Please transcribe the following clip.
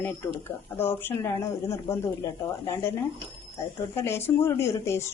ഇട്ട് കൊടുക്കുക. അത് ഓപ്ഷനിലാണ്, ഒരു നിർബന്ധമില്ല കേട്ടോ. അല്ലാണ്ട് തന്നെ അതിട്ട് കൊടുത്താൽ ലേശം കൂടി ഒരു ടേസ്റ്റ്.